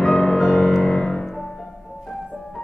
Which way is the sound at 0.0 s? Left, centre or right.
Centre.